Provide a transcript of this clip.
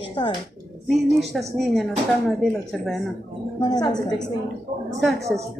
Šta je? Nije ništa snimljeno, stalno je bilo crveno. Sad se tek snima. Sad se.